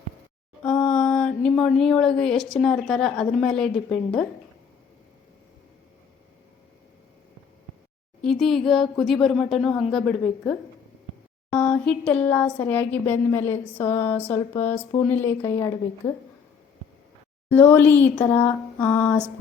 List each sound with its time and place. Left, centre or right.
0.6 s speech: centre
8.2 s a woman's voice: centre
16.0 s speech: left
17.5 s a woman's voice: centre